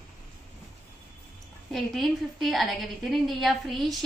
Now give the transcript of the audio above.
1850, అలాగే with in India free.